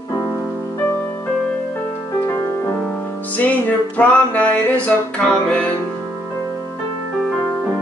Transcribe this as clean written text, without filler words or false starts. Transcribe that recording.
Senior prom night is upcoming.